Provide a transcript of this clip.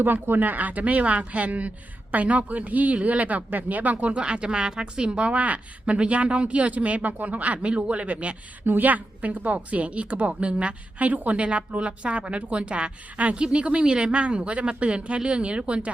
บางคนนะอาจจะไม่วางแผนไปนอกพื้นที่หรืออะไรแบบเนี้ยบางคนก็อาจจะมาทักซิมเพราะว่ามันเป็นย่านท่องเที่ยวใช่ไหมบางคนเขาอาจไม่รู้อะไรแบบเนี้ยหนูอยากเป็นกระบอกเสียงอีกกระบอกหนึ่งนะให้ทุกคนได้รับรู้รับทราบกันนะทุกคนจ๋าคลิปนี้ก็ไม่มีอะไรมากหนูก็จะมาเตือนแค่เรื่องนี้นะทุกคนจ๋า